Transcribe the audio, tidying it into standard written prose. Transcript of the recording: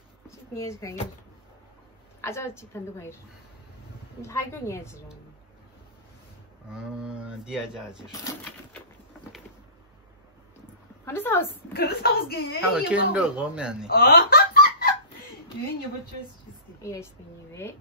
གཅིག་ངས་གང་ཡིན། ཨ་ཅག་གཅིག་ད་འདུག་ག་ཡིན། ལྷ་རྒྱུ་ངས་ཅི་རང་། འདི་ཨ་ཅག་ཅི་ར། ག་འདྲ་སའོ། ག་འདྲ་སའོ་གི་ཡོད། ཧ་ཁྱོད་འགྲོ་གོ་མེད་ནི། ཡོད་ཉེ་པོ་ཅོས་ཅོས་གི། ཡ་ཞིག་ཡིན་རེད།